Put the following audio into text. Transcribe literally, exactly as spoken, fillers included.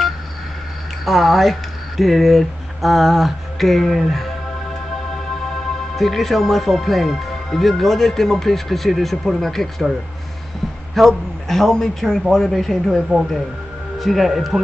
I did it again. Thank you so much for playing. If you enjoyed this demo, please consider supporting my Kickstarter. Help help me turn Water Base into a full game. See you guys.